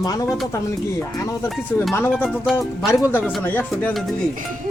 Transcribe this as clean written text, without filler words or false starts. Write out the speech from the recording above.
মানবতা তার মানে কি? মানবতার কিছু মানবতা তো বাড়ি বলতে পারছে না, 100 টাকা দিলি।